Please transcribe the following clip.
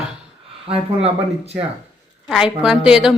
IPhone લાવવાની ઈચ્છા. IPhone તો એ તો.